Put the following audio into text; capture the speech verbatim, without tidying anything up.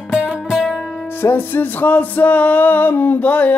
Sensiz kalsam da.